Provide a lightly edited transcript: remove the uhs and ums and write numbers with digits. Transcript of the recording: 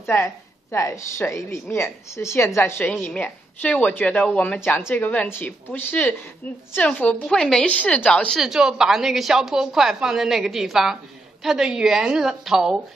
在水里面，是陷在水里面。所以我觉得我们讲这个问题，不是政府不会没事找事做，把那个消波块放在那个地方，它的源头。